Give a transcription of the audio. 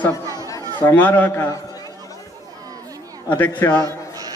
समारोहका अध्यक्ष।